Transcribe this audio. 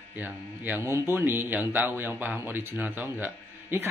Yang mumpuni, yang tahu, yang paham original atau enggak. Ini.